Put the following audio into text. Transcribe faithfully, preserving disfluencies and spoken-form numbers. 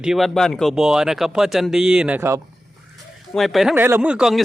ที่วัดบ้านเกาบอนะครับพ่อจันดีนะครับ ไม่ไปทางไหนละมือกองอยู่